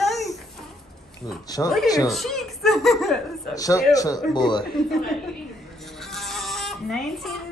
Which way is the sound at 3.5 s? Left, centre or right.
Centre.